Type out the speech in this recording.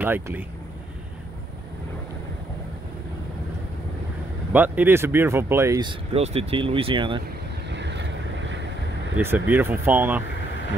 Likely. But it is a beautiful place, Gros Titi, Louisiana. It is a beautiful fauna.